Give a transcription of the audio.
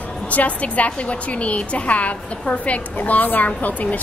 Just exactly what you need to have the perfect long arm quilting machine.